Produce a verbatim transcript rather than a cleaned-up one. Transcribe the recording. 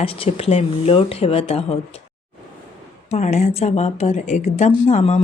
गॅसची flame low ठेवत आहोत. पाण्याचा वापर एकदम नाममात्र.